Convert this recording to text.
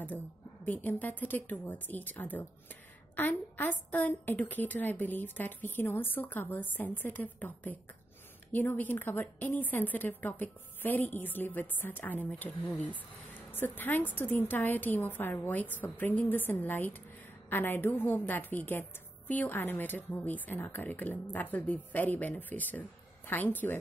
Other, being empathetic towards each other. And as an educator, I believe that we can also cover sensitive topic. You know, we can cover any sensitive topic very easily with such animated movies. So thanks to the entire team of Rvoix for bringing this in light. And I do hope that we get few animated movies in our curriculum. That will be very beneficial. Thank you.